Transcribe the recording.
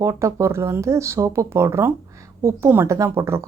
போட்ட பொருள் வந்து சோப்பு போடுறோம், உப்பு மட்டும்தான் போட்டிருக்கோம்.